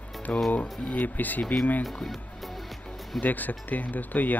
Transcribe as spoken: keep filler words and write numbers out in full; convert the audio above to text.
तो ये P C B में देख सकते हैं दोस्तों, ये।